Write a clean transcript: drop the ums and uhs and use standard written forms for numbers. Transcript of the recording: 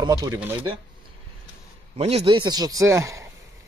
Арматурі воно йде. Мені здається, що це.